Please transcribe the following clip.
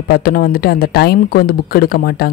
பார்த்தோன்னா வந்துட்டு அந்த டைமுக்கு வந்து புக் எடுக்க மாட்டாங்க.